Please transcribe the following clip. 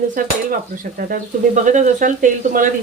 नुसार तेल वापरू शकता. तर तुम्ही बघतच असाल, तेल तुम्हाला.